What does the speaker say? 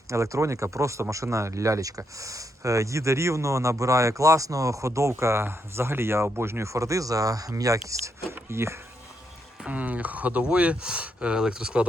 Електроніка, просто машина лялечка. Їде рівно, набирає класно, ходовка. Взагалі я обожнюю Форди за м'якість їх ходової, електросклад.